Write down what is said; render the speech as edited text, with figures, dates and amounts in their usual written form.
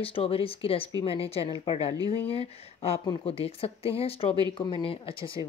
Strawberries की recipe मैंने channel पर डाली हुई है, आप उनको देख सकते हैं। स्ट्रॉबेरी को मैंने अच्छे से